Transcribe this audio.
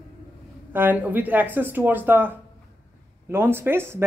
And with access towards the lawn space.